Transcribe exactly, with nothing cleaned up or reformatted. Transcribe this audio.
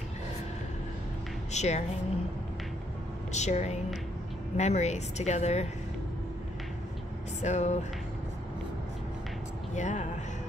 Sharing, sharing memories together. So, yeah.